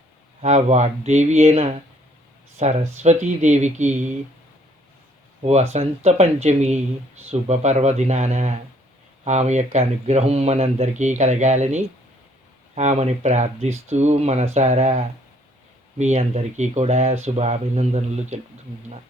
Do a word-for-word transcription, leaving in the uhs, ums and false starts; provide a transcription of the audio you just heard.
ఆ వాగ్దేవి అయిన సరస్వతీదేవికి వసంత పంచమి శుభపర్వదినాన ఆమె యొక్క అనుగ్రహం మనందరికీ కలగాలని ఆమెని ప్రార్థిస్తూ మనసారా మీ అందరికీ కూడా శుభాభినందనలు తెలుపుతున్నా.